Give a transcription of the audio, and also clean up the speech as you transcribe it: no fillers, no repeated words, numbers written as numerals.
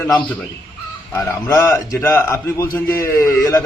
নামতে পারি। আর আমরা যেটা আপনি বলছেন যে এলাকা।